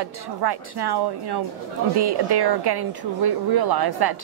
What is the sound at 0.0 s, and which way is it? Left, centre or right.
A woman's voice, right.